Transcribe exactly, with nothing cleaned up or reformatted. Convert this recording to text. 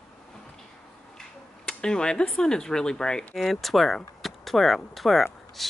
Anyway, this sun is really bright. And twirl, twirl, twirl.